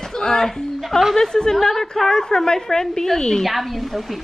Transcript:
Oh, this is another card from my friend B. Gabby and Sophie.